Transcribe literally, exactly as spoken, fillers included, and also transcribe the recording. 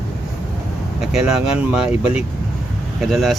Na kailangan maibalik. Kadalasan.